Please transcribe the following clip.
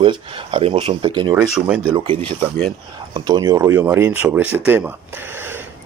Haremos un pequeño resumen de lo que dice también Antonio Royo Marín sobre este tema.